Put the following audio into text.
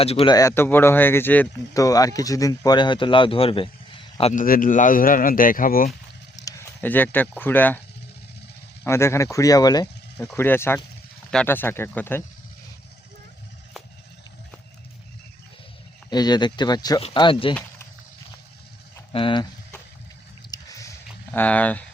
গাছগুলো এত বড় হয়ে গেছে, তো আর কিছুদিন পরে হয়তো লাউ ধরবে। আপনাদের লাউ ধরানো দেখাবো। এই যে একটা খুঁড়া, আমাদের এখানে খুঁড়িয়া বলে, খুঁড়িয়া শাক, টাটা শাক এক কথায়। এই যে দেখতে পাচ্ছ, আর যে আর।